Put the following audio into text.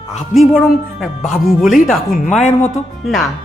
আপনি বরং বাবু বলেই ডাকুন মায়ের মতো। না।